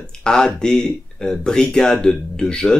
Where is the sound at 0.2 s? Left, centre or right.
Centre.